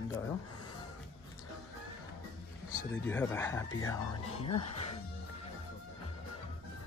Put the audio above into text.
Sundial. So they do have a happy hour in here.